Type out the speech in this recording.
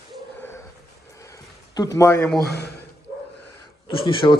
Тут маємо, точніше,